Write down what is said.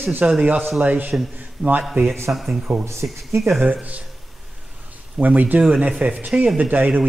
And so the oscillation might be at something called 6 gigahertz. When we do an FFT of the data, we